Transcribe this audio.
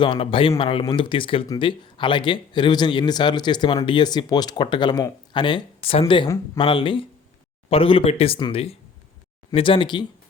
అన్న భయం మనల్ని ముందుకు తీసుకెళ్తుంది. అలాగే రివిజన్ ఎన్నిసార్లు చేస్తే మనం డిఎస్సి పోస్ట్ కొట్టగలము అనే సందేహం మనల్ని పరుగులు పెట్టిస్తుంది. నిజానికి.